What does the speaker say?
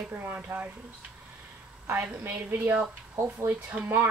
Montages. I haven't made a video. Hopefully tomorrow.